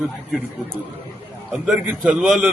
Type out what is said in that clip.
చెడిపోతుంది. అందరికీ చదవాలని.